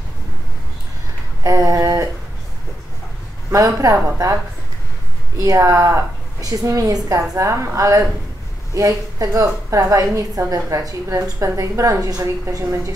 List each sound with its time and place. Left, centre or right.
1.4 s a sound: right
3.5 s a woman's voice: right
5.4 s a woman's voice: right